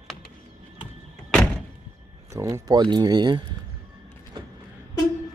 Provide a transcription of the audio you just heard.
Então um polinho aí.